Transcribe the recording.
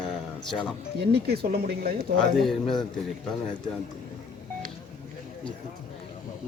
சேலம். எண்ணிக்கை சொல்ல முடியுங்களா ஐயா? அது இனிமேல் தான் தெரியும். இப்போ நேற்று தான் தெரியும்.